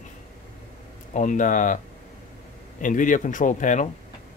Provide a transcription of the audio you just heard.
On the NVIDIA control panel.